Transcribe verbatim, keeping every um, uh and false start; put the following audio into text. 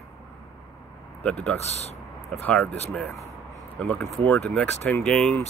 that the Ducks have hired this man. And looking forward to the next ten games.